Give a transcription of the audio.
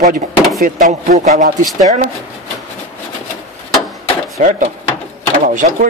Pode afetar um pouco a lata externa, certo? Olha lá, eu já cortei.